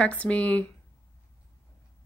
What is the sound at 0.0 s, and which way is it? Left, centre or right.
Speech, centre.